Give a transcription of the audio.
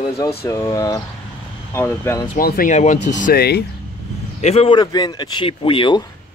Is also out of balance. One thing I want to say, if it would have been a cheap wheel,